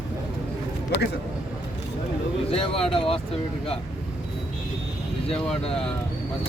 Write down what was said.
Okay sir. Vijayawada వాస్తవ్యుడిగా Vijayawada.